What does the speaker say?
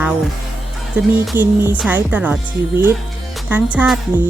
จะมีกินมีใช้ตลอดชีวิต ทั้งชาตินี้